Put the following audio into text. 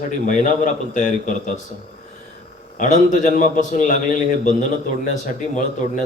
महिनाभर आपण तयारी करत असतो. अनंत जन्मापासून लागलेले हे बंधनं तोडण्यासाठी, मळ तोडण्यासाठी.